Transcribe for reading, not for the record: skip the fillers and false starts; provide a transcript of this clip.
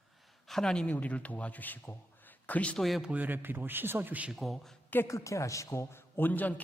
하나님이 우리를 도와주시고 그리스도의 보혈의 피로 씻어주시고 깨끗게 하시고 온전케.